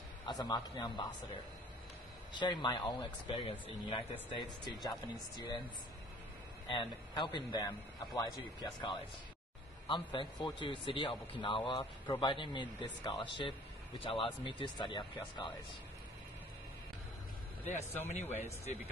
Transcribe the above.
As a marketing ambassador, sharing my own experience in the United States to Japanese students and helping them apply to Pierce College. I'm thankful to City of Okinawa providing me this scholarship, which allows me to study at Pierce College. There are so many ways to become